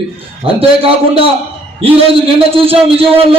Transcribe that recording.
అంతేకాకుండా ఈ రోజు నిన్న చూసాం విజయవాడలో.